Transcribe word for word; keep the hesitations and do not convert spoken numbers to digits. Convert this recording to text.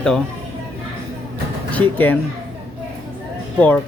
Ito, chicken, pork.